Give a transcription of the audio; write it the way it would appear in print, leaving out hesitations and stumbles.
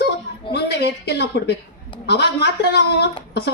ಮುಂದೆ ವೇದಿಕೆಯಲ್ಲಿ ನಾವು ಕೊಡ್ಬೇಕು. ಅವಾಗ ಮಾತ್ರ ನಾವು ಹೊಸ.